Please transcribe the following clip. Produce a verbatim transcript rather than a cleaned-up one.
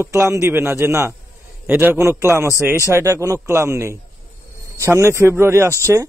ক্লাম দিবে না যে না এটার কোনো ক্লাম আছে, এই শাড়িটার কোনো ক্লাম নেই। সামনে ফেব্রুয়ারি আসছে।